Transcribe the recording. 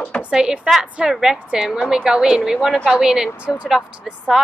So if that's her rectum, when we go in, we want to go in and tilt it off to the side.